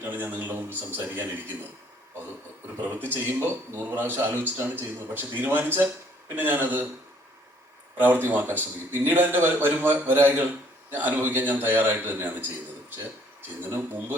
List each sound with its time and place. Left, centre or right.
0.0 s a man's voice: right
2.8 s a man's voice: right
7.9 s a man's voice: right
13.7 s speech: right